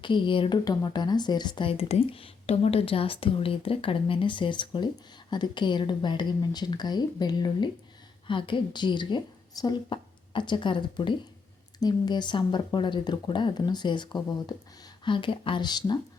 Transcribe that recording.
2 ಟೊಮೊಟೊನ ಸೇರಿಸ್ತಾ ಇದ್ದೀನಿ. ಟೊಮೊಟೊ ಜಾಸ್ತಿ ಹುಳಿ ಇದ್ದರೆ ಕಡಿಮೆನೇ ಸೇರಿಸ್ಕೊಳ್ಳಿ. ಅದಕ್ಕೆ 2 ಬ್ಯಾಡಗಿ ಮೆಣಸಿನ್ಕಾಯಿ, ಬೆಳ್ಳುಳ್ಳಿ, ಹಾಗೆ ಜೀರಿಗೆ, ಸ್ವಲ್ಪ ಅಚ್ಚ ಖಾರದ ಪುಡಿ, ನಿಮಗೆ ಸಾಂಬಾರು ಪೌಡರ್ ಇದ್ದರೂ ಕೂಡ ಅದನ್ನು ಸೇರಿಸ್ಕೋಬಹುದು. ಹಾಗೆ ಅರಿಶಿನ.